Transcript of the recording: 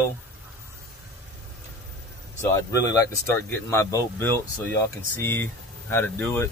So I'd really like to start getting my boat built so y'all can see how to do it.